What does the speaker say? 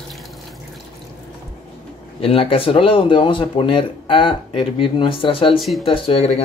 En la cacerola donde vamos a poner a hervir nuestra salsita estoy agregando